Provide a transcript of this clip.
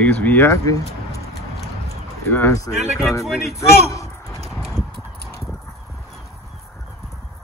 Niggas be happy. You know what I'm saying? Delegate 22.